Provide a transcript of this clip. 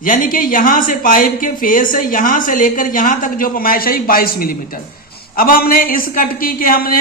यानी कि यहां से पाइप के फेस से यहां से लेकर यहां तक जो पैमाइश आई 22 मिलीमीटर। अब हमने इस कट की कि हमने